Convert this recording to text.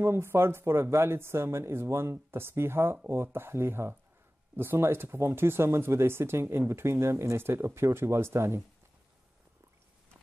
Minimum fard for a valid sermon is one tasbiha or tahliha. The sunnah is to perform two sermons with a sitting in between them in a state of purity while standing.